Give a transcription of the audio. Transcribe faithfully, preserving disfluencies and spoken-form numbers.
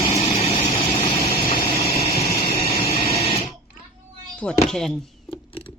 ปวดแขน